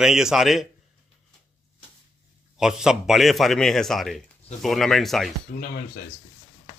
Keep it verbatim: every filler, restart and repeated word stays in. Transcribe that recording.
हैं ये सारे, और सब बड़े फर्मे हैं सारे, tournament size. Tournament size के।